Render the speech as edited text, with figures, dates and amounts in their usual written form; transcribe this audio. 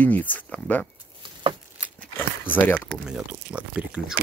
Единицы там, да? Так, зарядка у меня тут, надо переключу.